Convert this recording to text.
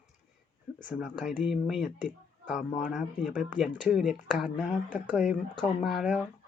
สำหรับใครที่ไม่อยากติดตมนะครับอย่าไปเปลี่ยนชื่อเด็ดขาดนะครับ ถ้าเคยเข้ามาแล้ว